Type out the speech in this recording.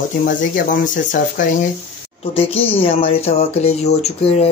बहुत ही मज़े की। अब हम इसे सर्व करेंगे। तो देखिए ये हमारी तवा कलेजी हो चुकी है।